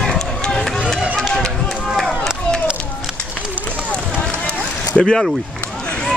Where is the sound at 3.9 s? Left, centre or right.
Left.